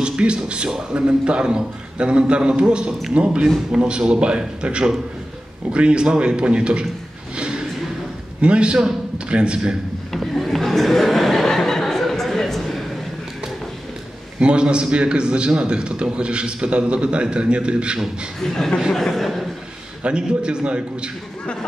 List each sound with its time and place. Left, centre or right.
0.0 s a man's voice: right
7.3 s a sound: right
8.4 s a man's voice: right
10.3 s chuckle: centre
14.4 s a man's voice: right
18.4 s speech: centre
20.0 s a man's voice: right